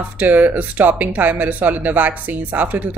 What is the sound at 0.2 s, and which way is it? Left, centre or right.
Speech, right.